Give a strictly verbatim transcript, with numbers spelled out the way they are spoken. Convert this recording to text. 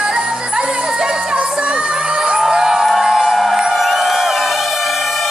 来点尖叫声。